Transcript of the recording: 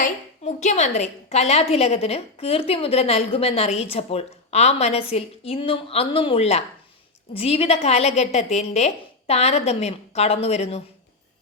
മുഖ്യമന്ത്രി കലാതിലകത്തിന് കീർത്തിമുദ്ര നൽകുമെന്നറിയിച്ചപ്പോൾ ആ മനസ്സിൽ ഇന്നും അന്നുമുള്ള ജീവിത കാലഘട്ടത്തിന്റെ താരതമ്യം കടന്നുവരുന്നു.